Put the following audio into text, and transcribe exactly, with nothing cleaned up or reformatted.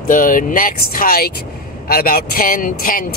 The next hike at about ten, ten,